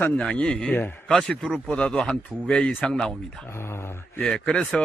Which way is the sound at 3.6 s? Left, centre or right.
Left.